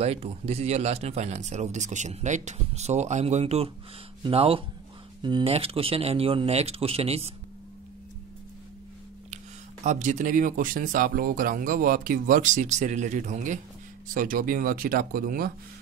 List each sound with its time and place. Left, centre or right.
0.0 s speech: right
9.8 s speech: right